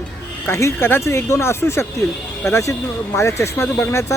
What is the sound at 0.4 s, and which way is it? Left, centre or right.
Speech, left.